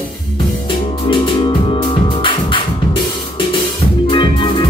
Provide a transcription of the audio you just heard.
(no speech)